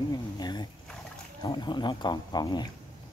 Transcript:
Nhà ơi. Nó còn nha.